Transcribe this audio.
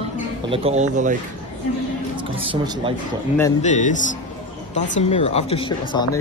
But look at all the like, it's got so much light to it. And then this, that's a mirror. I've just shit myself. I